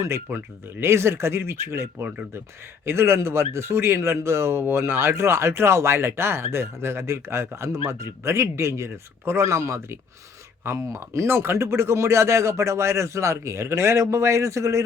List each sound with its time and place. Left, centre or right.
0.3 s speech: right